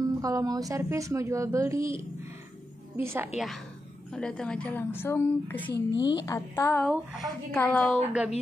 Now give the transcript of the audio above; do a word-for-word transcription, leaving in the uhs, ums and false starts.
Kalau mau servis, mau jual beli, bisa ya. Datang aja langsung ke sini atau kalau nggak bisa.